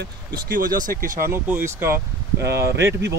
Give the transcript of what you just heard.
उसकी वजह से किसानों को इसका रेट भी बहुत।